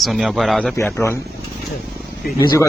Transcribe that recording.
શૂન્ય ભરાવે છે પેટ્રોલ. બીજું.